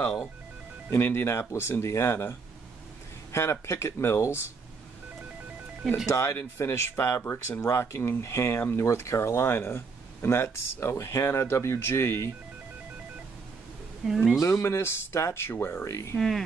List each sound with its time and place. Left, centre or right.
0.9 s speech: left
6.0 s speech: left
8.8 s speech: left
14.0 s speech: centre
14.4 s speech: left
15.9 s speech: left
16.2 s speech: centre